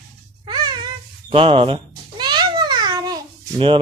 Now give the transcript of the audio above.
हाँ। कहाँ आ रहा है? नहीं बुला रहे।